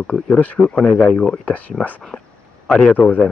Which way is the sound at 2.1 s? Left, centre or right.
Left.